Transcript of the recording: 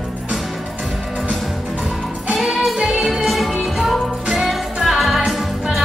And maybe he don't dress fine, but